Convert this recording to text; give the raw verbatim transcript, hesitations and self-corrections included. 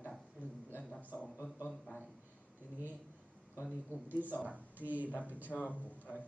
ดับหนึ่งหรืออันดับสองต้นๆไป ทีนี้ กรณีกลุ่มที่สองที่รับผิดชอบบุคลาก